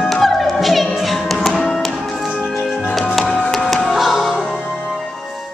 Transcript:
Put 'em in pink. Oh.